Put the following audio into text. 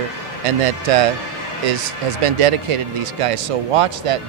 and that has been dedicated to these guys. So watch that.